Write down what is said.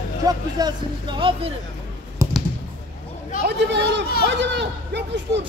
Çok güzelsiniz be, aferin. Hadi be oğlum, hadi be. Yapıştır.